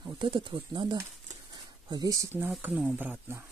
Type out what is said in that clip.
Вот этот вот надо повесить на окно обратно.